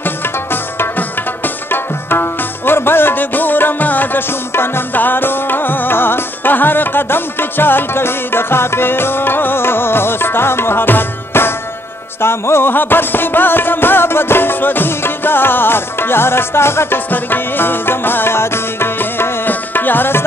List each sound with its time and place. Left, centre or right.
0.0 s tabla: left
12.2 s music: left